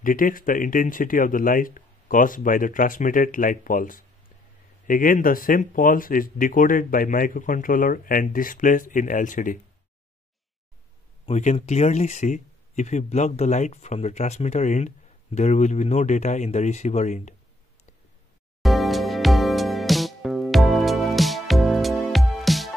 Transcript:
Detects the intensity of the light caused by the transmitted light pulse. Again, the same pulse is decoded by microcontroller and displays in LCD. We can clearly see if we block the light from the transmitter end, there will be no data in the receiver end.